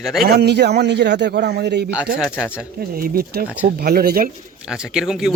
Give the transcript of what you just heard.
তাই তো? আমার নিজের হাতে করা আমাদের এই বিটটা। আচ্ছা আচ্ছা আচ্ছা। ঠিক আছে, এই বিটটা খুব ভালো রেজাল্ট। আচ্ছা, কিরকম কি?